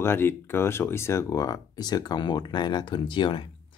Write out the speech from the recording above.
Logarit cơ số x của x cộng 1 này là thuận chiều này.